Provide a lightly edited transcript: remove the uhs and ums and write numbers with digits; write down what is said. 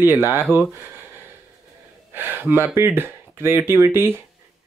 लिए लाया हूँ मैपिड क्रिएटिविटी।